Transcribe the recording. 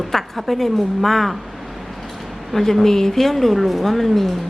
ตัดเข้าไปในมุมมาก มันจะมีพี่ต้องดูรูว่ามันมี